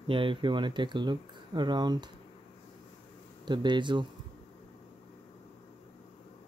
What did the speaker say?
Yeah, if you want to take a look around the bezel.